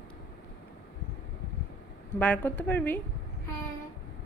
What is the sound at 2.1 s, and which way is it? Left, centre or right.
Speech, centre.